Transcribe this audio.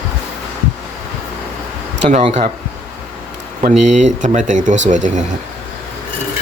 ท่านรองครับ วันนี้ทำไมแต่งตัวสวยจังเลยครับ